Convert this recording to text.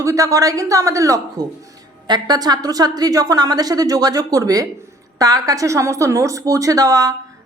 করাই কিন্তু আমাদের লক্ষ্য। একটা ছাত্রছাত্রী যখন আমাদের সাথে যোগাযোগ করবে, তার কাছে সমস্ত নোটস পৌঁছে দেওয়া।